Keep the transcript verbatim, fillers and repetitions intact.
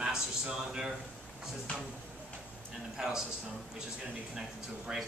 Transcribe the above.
Master cylinder system and the pedal system, which is gonna be connected to a brake.